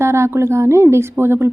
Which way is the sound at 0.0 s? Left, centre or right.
Right.